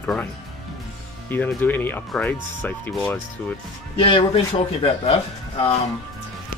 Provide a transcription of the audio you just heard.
Great. You going to do any upgrades safety-wise to it? Yeah, we've been talking about that.